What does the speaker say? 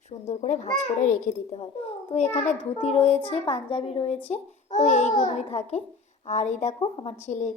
সুন্দর করে ভাঁজ করে রেখে দিতে হয়। তো এখানে ধুতি রয়েছে, পাঞ্জাবি রয়েছে, তো এইগুলোই থাকে। আর এই দেখো আমার ছেলে।